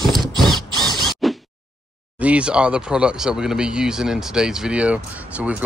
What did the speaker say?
These are the products that we're going to be using in today's video. So we've got